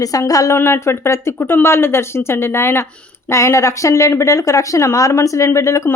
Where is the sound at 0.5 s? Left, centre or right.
Left.